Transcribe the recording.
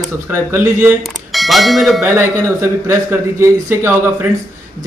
Subscribe कर लीजिए, बाजू में जो बेल आइकन है उसे भी प्रेस कर दीजिए। इससे क्या होगा फ्रेंड्स,